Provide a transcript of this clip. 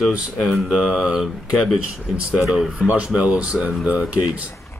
And cabbage instead of marshmallows and cakes.